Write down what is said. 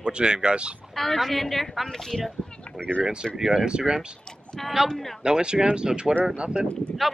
What's your name, guys? Alexander. I'm Nikita. Want to give your Instagram? You got Instagrams? Nope. No. No Instagrams? No Twitter? Nothing? Nope.